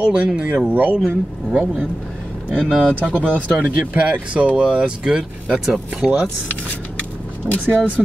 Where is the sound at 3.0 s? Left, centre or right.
Right; by 6.1 s centre.